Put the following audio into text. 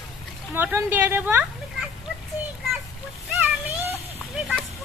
Mutton দিয়ে দেবো।